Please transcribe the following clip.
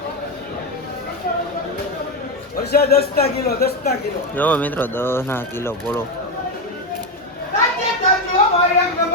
વર્ષા 10 ના કિલો, 10 ના કિલો. જો મિત્રો, 10 ના કિલો બોલો.